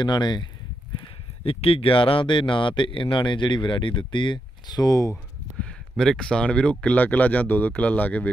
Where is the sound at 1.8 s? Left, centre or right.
Left.